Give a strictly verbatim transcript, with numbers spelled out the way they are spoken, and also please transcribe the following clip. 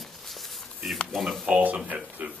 The one that Paulson hit to